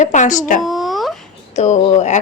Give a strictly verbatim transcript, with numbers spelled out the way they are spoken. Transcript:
পাঁচটা। তো।